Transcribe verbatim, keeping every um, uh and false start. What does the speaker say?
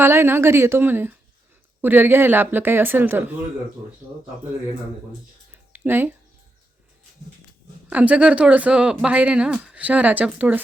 आलाय ना, घरी येतो म्हणे कुरिअर घ्यायला, आपलं काही असेल तर. दूर आहे घर थोडंसं, तर आपल्या घरी येणार नाही कोणीच. नाही, आमचं घर थोडंसं बाहेर आहे ना, शहराच्या थोडंसं.